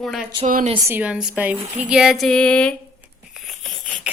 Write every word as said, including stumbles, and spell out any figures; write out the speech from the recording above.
પોણા છ ને શિવાંશભાઈ ઉઠી ગયા છે.